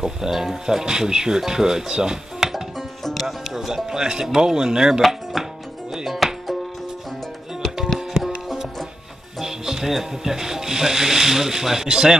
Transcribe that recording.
Thing. In fact, I'm pretty sure it could. So I'm about to throw that plastic bowl in there, but I believe I could just instead put that. In fact, I got some other plastic. It's saying.